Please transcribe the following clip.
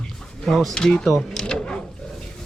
Tapos dito.